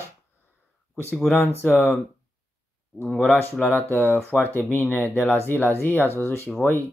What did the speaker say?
Cu siguranță orașul arată foarte bine de la zi la zi, ați văzut și voi.